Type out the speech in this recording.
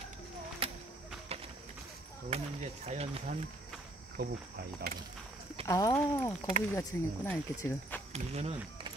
이거는 이제 자연산 거북바위라고. 아, 거북이가 생겼구나, 이렇게 지금. 이거는.